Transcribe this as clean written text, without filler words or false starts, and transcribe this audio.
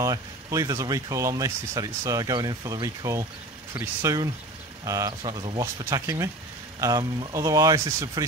I believe there's a recall on this. He said it's going in for the recall pretty soon. That's right, there's a wasp attacking me. Otherwise, this is a pretty